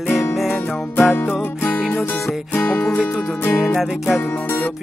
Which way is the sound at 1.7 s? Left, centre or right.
Centre.